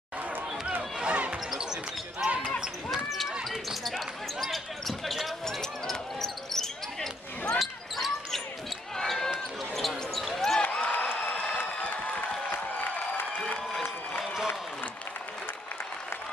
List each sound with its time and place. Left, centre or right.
0.9 s basketball bounce: right
1.3 s basketball bounce: centre
3.4 s basketball bounce: centre
7.5 s basketball bounce: centre
10.6 s a sound: left
13.7 s run: centre